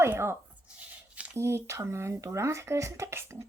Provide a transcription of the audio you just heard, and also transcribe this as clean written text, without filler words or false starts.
거예요. 저는 노란색을 선택했습니다.